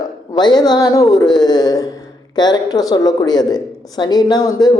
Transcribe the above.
வயதான ஒரு கேரக்டரை சொல்லக்கூடியது. சனின்னா வந்து.